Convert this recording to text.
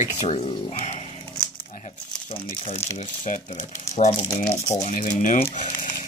Breakthrough. I have so many cards of this set that I probably won't pull anything new.